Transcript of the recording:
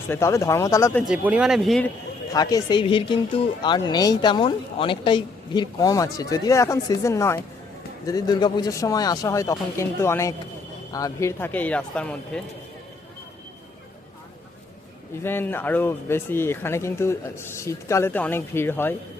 তবে ধর্মতলাতে যে পরিমাণে ভিড় থাকে সেই ভিড় কিন্তু আর নেই তেমন, অনেকটাই ভিড় কম আছে। যদিও এখন সিজন নয়, যদি দুর্গাপুজোর সময় আসা হয় তখন কিন্তু অনেক ভিড় থাকে এই রাস্তার মধ্যে। ইভেন আরও বেশি এখানে কিন্তু শীতকালেতে অনেক ভিড় হয়।